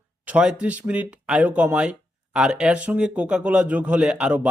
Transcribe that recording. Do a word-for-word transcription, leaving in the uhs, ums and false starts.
ছয়ত্রিশ মিনিট আয়ু কমায়, আর এর সঙ্গে কোকাকোলা যোগ হলে আরও।